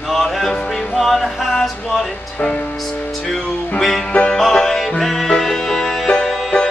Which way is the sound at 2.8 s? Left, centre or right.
Centre.